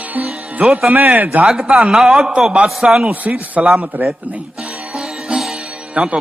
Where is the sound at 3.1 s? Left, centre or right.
Right.